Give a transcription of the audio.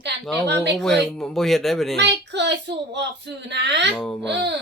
กันแต่ว่าไม่เคย บ่เฮ็ดได้บัดนี้ ไม่เคยสูบออกสื่อนะ บ่ เออ